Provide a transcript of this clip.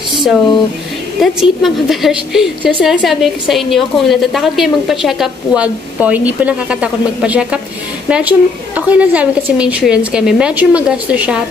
So, that's it, mga besh. So, sinasabi ko sa inyo, kung natatakot kayo magpa-check up, wag po. Hindi po nakakatakot magpa-check up. Medyo okay lang sa amin kasi may insurance kami. Medyo magasto siya.